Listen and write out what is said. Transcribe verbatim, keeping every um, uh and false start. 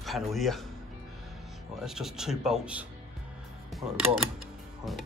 Panel here. Right, that's just two bolts, one at the bottom, one at the